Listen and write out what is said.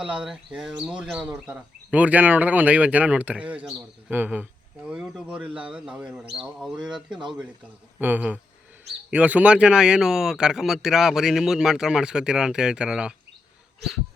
ಆದರೆ 100 ಜನ ನೋಡ್ತಾರೆ. 100 ಜನ ನೋಡಿದ್ರೆ ಒಂದು 50 ಜನ ನೋಡ್ತಾರೆ. 50 ಜನ ನೋಡ್ತಾರೆ. ಹಾಂ ಹಾಂ ಯೂಟ್ಯೂಬ್ ಅವ್ರು ಇಲ್ಲ ಅಂದರೆ ನಾವೇನು ಮಾಡೋಕೆ? ಅವ್ರು ಇರೋದಕ್ಕೆ ನಾವು ಬೆಳಿಕೊಳ್ಳೋದು. ಹಾಂ ಹಾಂ ಇವಾಗ ಸುಮಾರು ಜನ ಏನು ಕರ್ಕೊಂಬತ್ತೀರಾ, ಬರೀ ನಿಮ್ಮದು ಮಾಡ್ತಾರೆ ಮಾಡಿಸ್ಕೊತೀರಾ ಅಂತ ಹೇಳ್ತಾರಲ್ಲ.